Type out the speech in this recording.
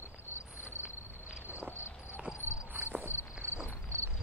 (no speech)